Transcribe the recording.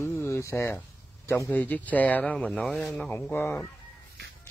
Xe. Trong khi chiếc xe đó mình nói nó không có.